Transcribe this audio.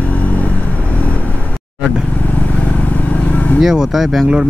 ये होता है बेंगलोर।